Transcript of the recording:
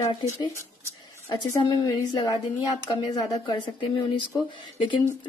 पराठे पे अच्छे से हमें मेयोनीज लगा देनी है। आप कम या ज़्यादा कर सकते हैं मेयोनीज को, लेकिन